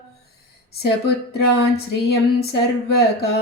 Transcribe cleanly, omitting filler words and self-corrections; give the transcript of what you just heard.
സപുത്രാൻ ശ്രിയം.